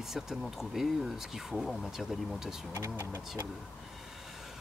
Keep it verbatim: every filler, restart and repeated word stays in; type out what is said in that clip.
Certainement trouver ce qu'il faut en matière d'alimentation, en matière de,